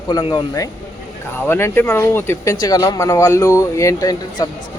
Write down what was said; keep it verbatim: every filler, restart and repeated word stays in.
అనుకూలంగా ఉన్నాయి. కావాలంటే మనము తెప్పించగలం. మన వాళ్ళు ఏంటంటే సబ్.